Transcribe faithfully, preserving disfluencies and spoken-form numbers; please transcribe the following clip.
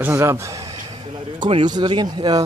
Alexander Rab, kominn í úrslitaleikinn eða?